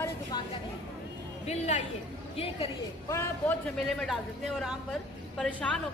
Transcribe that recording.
हमारी दुकान का नहीं, बिल लाइए, ये करिए, बड़ा बहुत झमेले में डाल देते हैं और हम पर परेशान हो।